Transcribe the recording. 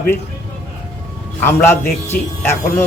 আমরা দেখছি এখনও।